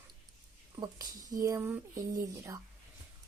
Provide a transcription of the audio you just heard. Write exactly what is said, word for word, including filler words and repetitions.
Bakayım, elli lira.